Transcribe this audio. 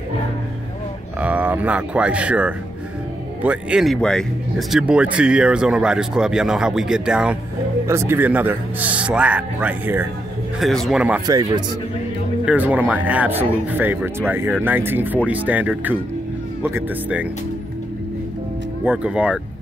I'm not quite sure. But anyway, it's your boy T, Arizona Riders Club. Y'all know how we get down. Let us give you another slap right here. This is one of my favorites. Here's one of my absolute favorites right here. 1940 Standard Coupe. Look at this thing. Work of art.